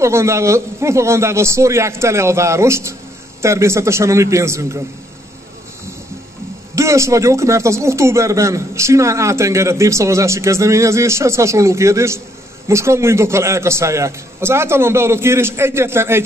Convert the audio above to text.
Propagandával szórják tele a várost, természetesen a mi pénzünkön. Dühös vagyok, mert az októberben simán átengedett népszavazási kezdeményezéshez hasonló kérdést most kamuindokkal elkaszálják. Az általam beadott kérés egyetlen egy.